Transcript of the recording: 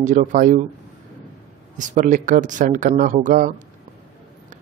05 इस पर लिखकर सेंड करना होगा।